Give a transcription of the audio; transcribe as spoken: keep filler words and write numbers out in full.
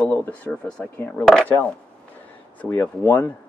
Below the surface, I can't really tell. So we have one.